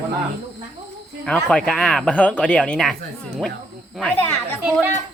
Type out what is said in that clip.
เอาข่อยกะอาบเฮิงก็เดี๋ยวนี้นะโอ้ย ไม่ได้อาบจะคน